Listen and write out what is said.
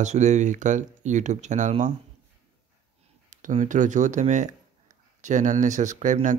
Vasudev vehicle YouTube ચેનલમાં. તો મિત્રો, જો તમે ચેનલને સબસ્ક્રાઈબ ના